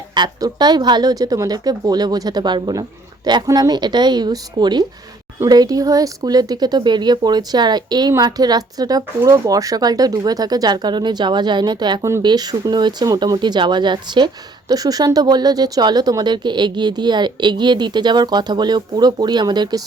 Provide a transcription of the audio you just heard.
এতটাই ভালো যে তোমাদেরকে বলে বোঝাতে পারবো না। তো এখন আমি এটাই ইউজ করি। রেডি হয়ে স্কুলের দিকে তো বেরিয়ে পড়েছি। আর এই মাঠের রাস্তাটা পুরো বর্ষাকালটা ডুবে থাকে, যার কারণে যাওয়া যায় না। তো এখন বেশ শুকনো হয়েছে, মোটামুটি যাওয়া যাচ্ছে। তো সুশান্ত বলল যে চলো তোমাদেরকে এগিয়ে দিই, আর এগিয়ে দিতে যাওয়ার কথা বলে ও পুরোপুরি আমাদেরকে।